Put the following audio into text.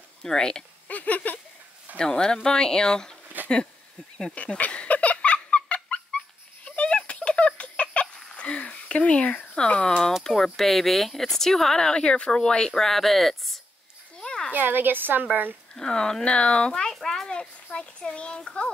Right. Don't let it bite you. Come here. Oh, poor baby. It's too hot out here for white rabbits. Yeah. Yeah, they get sunburned. Oh, no. White rabbits like to be in cold.